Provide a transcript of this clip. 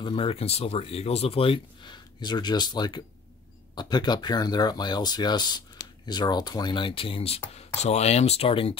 American Silver Eagles of late. These are just like a pickup here and there at my LCS. These are all 2019s. So I am starting